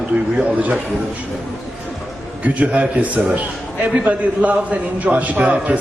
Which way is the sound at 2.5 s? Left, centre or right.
Right.